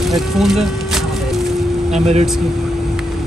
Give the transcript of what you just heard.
Headphones हैं Emirates के।